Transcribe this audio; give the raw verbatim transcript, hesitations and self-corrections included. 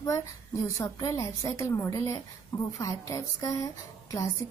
पर जो software life cycle model है वो फाइव टाइप्स का है। क्लासिकल।